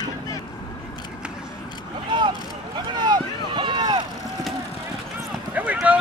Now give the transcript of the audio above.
Coming up! Coming up! Coming up! Here we go!